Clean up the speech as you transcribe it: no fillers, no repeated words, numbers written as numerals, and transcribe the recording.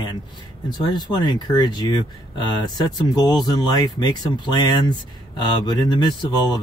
And so I just want to encourage you, set some goals in life, make some plans, but in the midst of all of